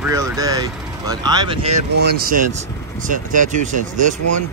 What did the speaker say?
Every other day, but I haven't had one since a tattoo since this one.